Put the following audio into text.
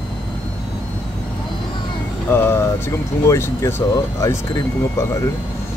지금 붕어의 신께서 아이스크림 붕어빵을